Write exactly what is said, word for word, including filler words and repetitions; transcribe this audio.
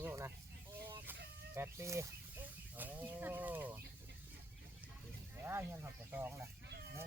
ຍຸนะ แปดปี โอ้ แล้วเฮียนหกสองนะ.